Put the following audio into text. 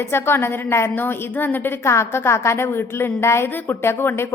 ചക്ക കൊണ്ടുവന്നിട്ടുണ്ടായിരുന്നു. ഇത് വന്നിട്ടൊരു കാക്കാന്റെ വീട്ടിലുണ്ടായത് കുട്ടികൾക്ക് കൊണ്ടുപോയി.